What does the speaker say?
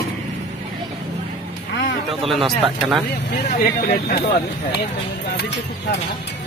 ᱱᱤᱛᱚᱜ ᱫᱚᱞᱮ ᱱᱟᱥᱛᱟᱜ ᱠᱟᱱᱟ᱾ एक प्लेट में दो आदमी।